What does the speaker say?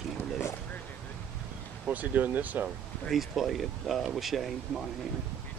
League. What's he doing this summer? He's playing with Shane Monahan.